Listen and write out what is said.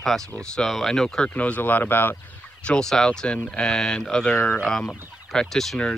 Possible. So I know Kirk knows a lot about Joel Salatin and other practitioners.